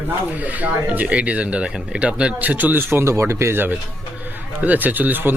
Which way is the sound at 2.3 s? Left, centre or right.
Right.